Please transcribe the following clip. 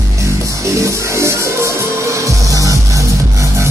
(no speech)